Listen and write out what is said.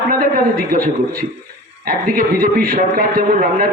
আপনাদের কাছে জিজ্ঞাসা করছি, একদিকে বিজেপি সরকার যেমন রান্নার